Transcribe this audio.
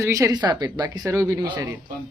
विषारी साप आहेत, बाकी सर्व बिनविषारी आहेत.